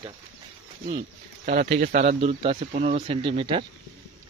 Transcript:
চারা থেকে চারার দূরত্ব আছে 15 সেন্টিমিটার।